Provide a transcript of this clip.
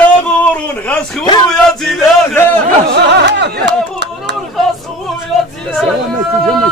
Ɣurun ɣas xuya zilada.